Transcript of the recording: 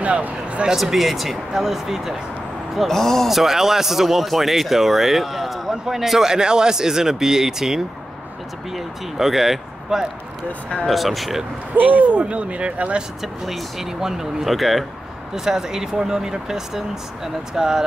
No. That's a B18. LS VTEC. Close. Oh. So LS is a 1.8 though, right? Yeah, it's a 1.8. So an LS isn't a B18? It's a B18. Okay. But this has no, some shit. 84 millimeter. LS is typically 81 millimeter. Okay. This has 84 millimeter pistons, and it's got